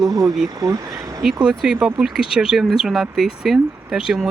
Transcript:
Віку. І коло цієї бабульки ще жив нежонатий син, теж йому.